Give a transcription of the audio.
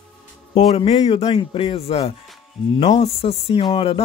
Por meio da empresa Nossa Senhora da